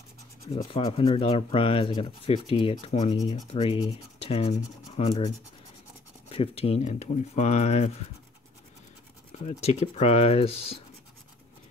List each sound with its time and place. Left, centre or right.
0.5 s speech: left
9.3 s speech: left